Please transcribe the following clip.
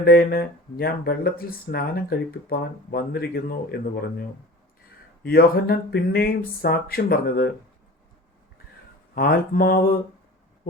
ഞാൻ വെള്ളത്തിൽ സ്നാനം കഴിപ്പിപ്പാൻ വന്നിരിക്കുന്നു എന്ന് പറഞ്ഞു. യോഹന്നാൻ പിന്നെയും സാക്ഷ്യം പറഞ്ഞത്, ആത്മാവ്.